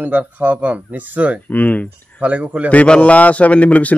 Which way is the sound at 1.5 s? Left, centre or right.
Centre.